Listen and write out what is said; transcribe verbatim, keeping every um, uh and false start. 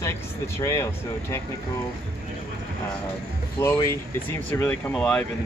Affects the trail, so technical, uh, flowy. It seems to really come alive in.